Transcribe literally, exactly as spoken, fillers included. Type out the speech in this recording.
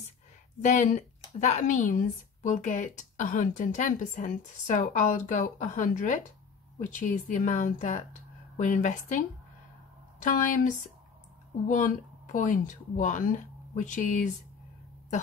Then that means we'll get a hundred and ten percent. So I'll go a hundred, which is the amount that we're investing, times one point one, which is the